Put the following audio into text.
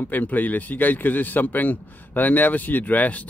Camping playlist, you guys, because it's something that I never see addressed.